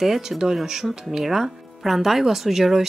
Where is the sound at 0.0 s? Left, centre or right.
Centre.